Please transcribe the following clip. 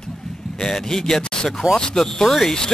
And he gets across the 30.